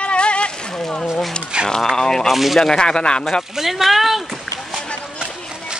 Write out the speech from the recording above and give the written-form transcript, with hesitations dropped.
เอามีเรื่องกันข้างสนามนะครับ มาเล่นมั้ง